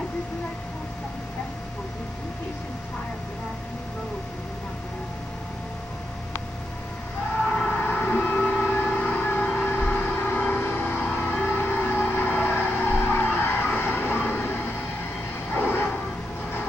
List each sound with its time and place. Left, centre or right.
7.8 s train: left
15.5 s vehicle: left